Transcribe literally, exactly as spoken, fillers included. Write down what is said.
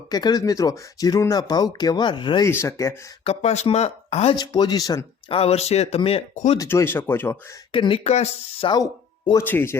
કે ખેડૂત મિત્રો, જીરુના ભાવ કેવા રહી શકે. કપાસમાં આ જ પોઝિશન આ વર્ષે તમે ખુદ જોઈ શકો છો કે નિકાસ સાવ ઓછી છે.